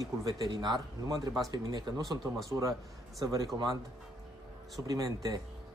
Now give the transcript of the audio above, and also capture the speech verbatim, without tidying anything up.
Veterinar, nu mă întrebați pe mine că nu sunt în măsură să vă recomand suplimente.